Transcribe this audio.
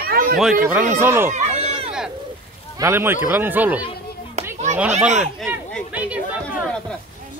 Moy, quebrar un solo. Dale, Moy, quebrar un solo. Vale, vale. Para atrás.